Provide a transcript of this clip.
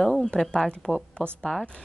Pré-parto e pós-parto.